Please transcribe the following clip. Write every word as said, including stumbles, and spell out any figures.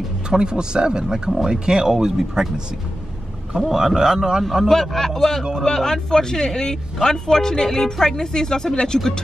twenty-four seven. Like, come on, it can't always be pregnancy. Come on, I know, I know, I know. But I, well, well, unfortunately, unfortunately, pregnancy is not something that you could.